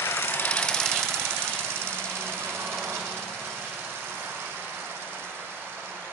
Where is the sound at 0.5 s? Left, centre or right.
Centre.